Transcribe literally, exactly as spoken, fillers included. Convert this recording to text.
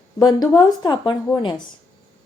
बंधुभाव स्थापन होण्यास.